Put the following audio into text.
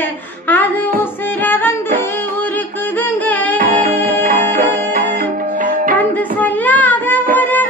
அது உசுர வந்து உருக்குதுங்க. வந்து சொல்லாத.